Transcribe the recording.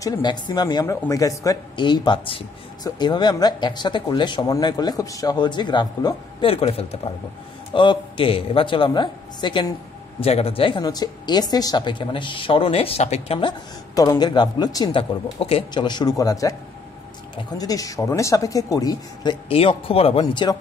Actually ম্যাক্সিমামই আমরা omega square এই পাচ্ছি। সো এভাবে আমরা একসাথে করলে, সমন্বয় করলে খুব সহজে গ্রাফগুলো বের করে ফেলতে পারবো। ওকে, এবার চলো আমরা সেকেন্ড জায়গাটা যাই। এখানে হচ্ছে এস এর সাপেক্ষে, মানে সরণের সাপেক্ষে আমরা তরঙ্গের গ্রাফগুলো চিন্তা করব। ওকে, চলো শুরু করা যাক। এখন যদি সরণের সাপেক্ষে করি, তাহলে এই অক্ষ বরাবর নিচের অক্ষ।